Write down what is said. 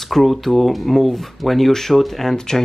Screw to move when you shoot and change.